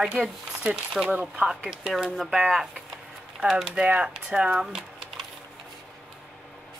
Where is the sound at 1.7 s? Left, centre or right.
Centre.